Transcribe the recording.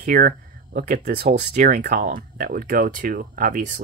Here, look at this whole steering column that would go to, obviously,